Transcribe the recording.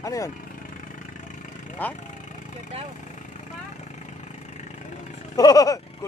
Ano yun? Ha?